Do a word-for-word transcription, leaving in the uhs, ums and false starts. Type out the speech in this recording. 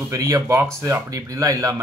பெரிய பாக்ஸ் அப்படி இப்படிலாம் இல்லாமல்.